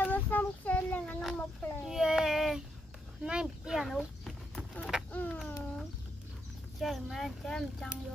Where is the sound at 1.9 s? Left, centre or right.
Centre.